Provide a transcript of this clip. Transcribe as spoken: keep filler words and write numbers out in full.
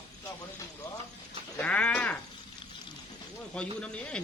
เจ้าบ่ได้อยู่หรอก จ้า โอ้ยขออยู่น้ำนี้